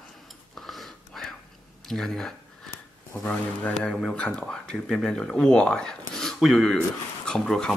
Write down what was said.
哎呀，你看，你看，我不知道你们大家有没有看到啊？这个边边角角，哇呀，哎呦呦呦呦，扛不住，扛。